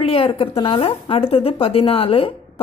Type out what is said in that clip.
புள்ளியாக இருக்கிறதுனால அடுத்தது 14.